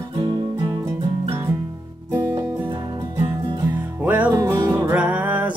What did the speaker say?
Well, the moon will rise.